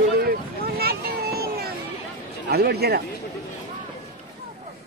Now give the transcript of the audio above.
അത് പഠിച്ചുതരാം.